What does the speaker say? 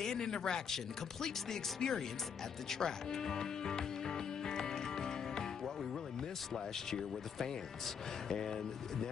Fan interaction completes the experience at the track. What we really missed last year were the fans, and now.